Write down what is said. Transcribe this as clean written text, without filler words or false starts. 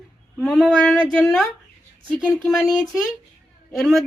মোমো বানানোর জন্য চিকেন কিমা নিয়েছি। এর মধ্যে।